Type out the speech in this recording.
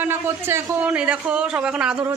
রান্না করছে এখন, এই দেখো সব এখন আদর।